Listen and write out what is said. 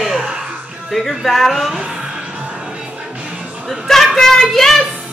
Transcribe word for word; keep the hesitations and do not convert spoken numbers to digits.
Bigger battles. The doctor, yes!